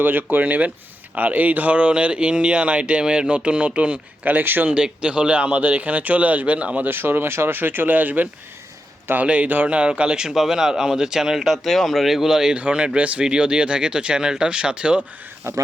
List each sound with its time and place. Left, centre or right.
0.0 s speech: right
4.6 s speech: right
6.8 s speech: right; by 12.5 s centre
12.5 s speech: right
15.5 s speech: right